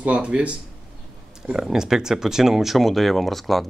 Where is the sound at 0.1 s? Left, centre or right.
Right.